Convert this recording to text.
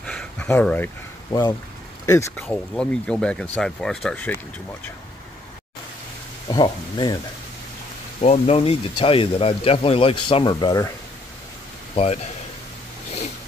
All right. Well, it's cold. Let me go back inside before I start shaking too much. Oh, man. Well, no need to tell you that I definitely like summer better. But